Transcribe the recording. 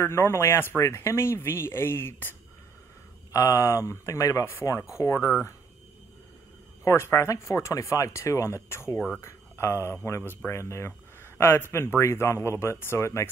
Normally aspirated Hemi V8. I think made about 4.25 horsepower. I think 425 too on the torque when it was brand new. It's been breathed on a little bit, so it makes